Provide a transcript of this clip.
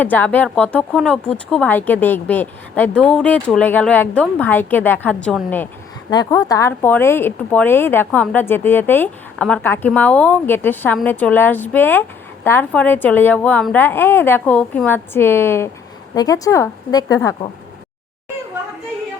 যাবে আর কতক্ষণ ও পুচকু ভাইকে দেখবে, তাই দৌড়ে চলে গেল একদম ভাইকে দেখার জন্যে। দেখো তারপরেই একটু পরেই দেখো আমরা যেতে যেতেই আমার কাকিমাও গেটের সামনে চলে আসবে, তারপরে চলে যাব আমরা। এই দেখো কি মারছে, দেখেছো? দেখতে থাকো।